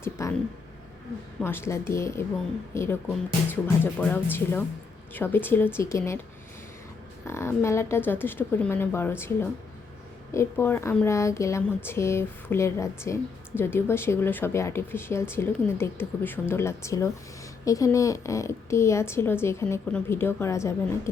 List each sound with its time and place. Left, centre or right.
0.0 s a sound: centre
1.4 s speech: centre
7.3 s speech: centre